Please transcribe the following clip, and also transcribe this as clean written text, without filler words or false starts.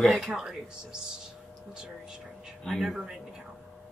My account already exists. That's very strange. I never made an account.